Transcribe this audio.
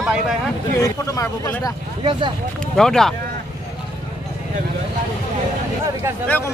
Bye bye, ha? Photo মাৰব বোলে। ঠিক আছে। Rao da.